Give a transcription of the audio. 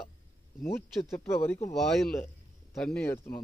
மூச்சு திட்டுற வரைக்கும் வாயில் தண்ணி எடுத்துன்னு.